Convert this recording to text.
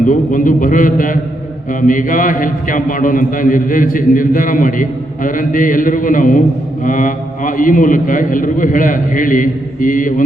ಒಂದು ಬೃಹತ್ mega health camp ಮಾಡೋಣ ಅಂತ ನಿರ್ಧಾರ ಮಾಡಿ, ಅದರಂತೆ ಎಲ್ಲರಿಗೂ ನಾವು ಈ ಮೂಲಕ ಎಲ್ಲರಿಗೂ ಹೇಳಿ ಈ ಒಂದು.